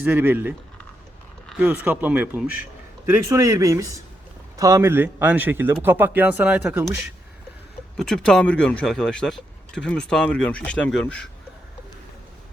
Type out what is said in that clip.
İzleri belli. Göğüs kaplama yapılmış. Direksiyon airbag'imiz tamirli. Aynı şekilde. Bu kapak yan sanayi takılmış. Bu tüp tamir görmüş arkadaşlar. Tüpümüz tamir görmüş, işlem görmüş.